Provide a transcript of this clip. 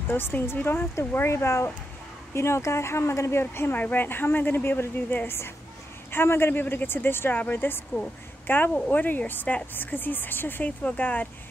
Those things. We don't have to worry about, God, how am I going to be able to pay my rent? How am I going to be able to do this? How am I going to be able to get to this job or this school? God will order your steps because he's such a faithful God.